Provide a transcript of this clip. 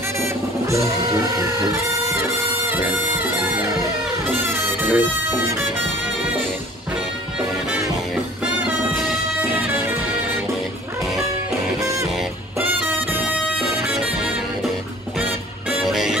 (no speech)